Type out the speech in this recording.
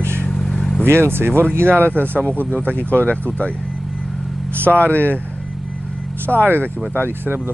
Więcej. W oryginale ten samochód miał taki kolor jak tutaj. Szary, szary, taki metalik, srebrno.